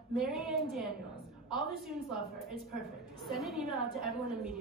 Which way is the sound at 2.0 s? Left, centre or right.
Centre.